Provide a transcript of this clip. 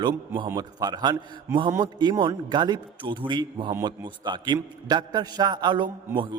Mohammad Farhan, Mohammad Emon, Ghalib Chowdhury, Mohammad Mustakim, doctor Shah Alam,